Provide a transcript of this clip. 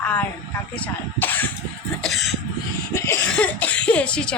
আর কালকে এসি।